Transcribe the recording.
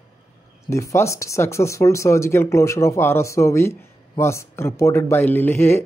The first successful surgical closure of RSOV was reported by Lillehei